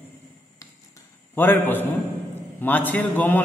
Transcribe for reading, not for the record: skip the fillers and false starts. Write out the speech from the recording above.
পরের প্রশ্ন, মাছের গমন।